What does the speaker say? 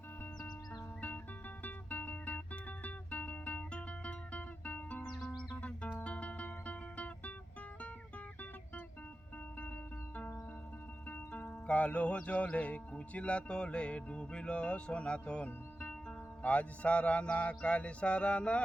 কালো জলে কুচিলা তলে ডুবিল সনাতন, আজ সারা না কাল সারা না।